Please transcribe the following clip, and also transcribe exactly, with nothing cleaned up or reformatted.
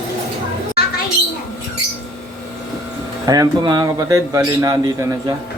Kakainin. Ayan po mga kapatid, bali na andito na siya.